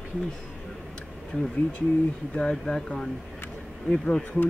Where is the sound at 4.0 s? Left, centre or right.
Centre.